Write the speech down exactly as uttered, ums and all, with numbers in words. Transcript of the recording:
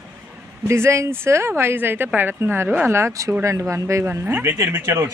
Designs wise అయితే పెడుతున్నారు. అలా చూడండి one by one. ఇవైతే ఎనిమిది చీరలు.